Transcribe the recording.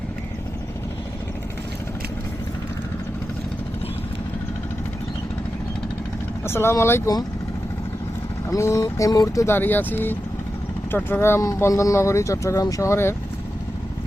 আসসালামু আলাইকুম। আমি এই মুহূর্তে দাঁড়িয়ে আছি চট্টগ্রাম বন্দর নগরী, চট্টগ্রাম শহরের।